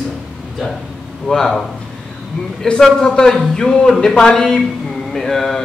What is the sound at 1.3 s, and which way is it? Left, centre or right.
Speech, centre.